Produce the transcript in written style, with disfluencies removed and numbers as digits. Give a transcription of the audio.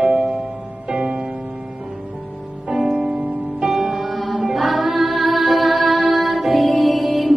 Bapa.